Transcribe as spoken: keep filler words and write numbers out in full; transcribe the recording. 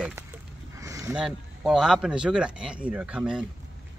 And then what will happen is you'll get an anteater come in.